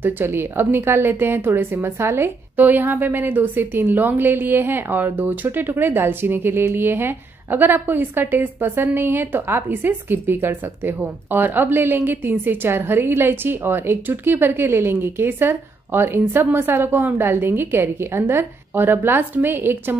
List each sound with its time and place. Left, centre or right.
0.0 s a woman's voice: right